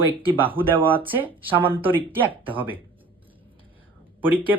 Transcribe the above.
একটি বাহু দেওয়া আছে, সামান্তরিকটি আঁকতে হবে। পরীক্ষায়।